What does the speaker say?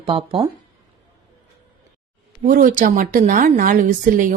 பார்ப்போம். ஊற வச்சா மட்டும்தான் 4 விசில்லையும்.